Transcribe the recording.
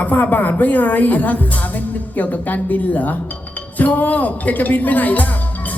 ฝ่าบาทไว้ไง อารักขาเป็นเกี่ยวกับการบินเหรอ ชอบอยากจะบินไปไหนล่ะ